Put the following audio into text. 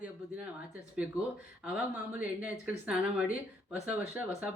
ಹಬ್ಬದ ದಿನ ನಾವು ಆಚರಿಸ್ಬೇಕು. ಆವಾಗ ಮಾಮೂಲಿ ಎಣ್ಣೆ ಹಚ್ಕೊಂಡು ಸ್ನಾನ ಮಾಡಿ ಹೊಸ ವರ್ಷ ಹೊಸ.